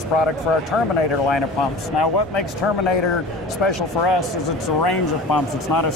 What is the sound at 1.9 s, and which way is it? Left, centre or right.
Speech, left.